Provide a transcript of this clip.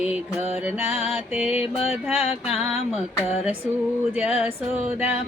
ઘરના તે બધા કામ કરશું જશોદા.